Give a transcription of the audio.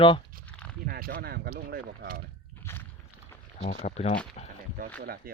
เนาะ พี่นาเจาะน้ำกันลงเลยบ่พร้าวนะ เอาครับพี่น้อง อันนี้เจาะโซลาร์เซล